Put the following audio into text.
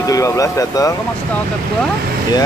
7.15 datang. Gue masuk ke outlet gue. Ya.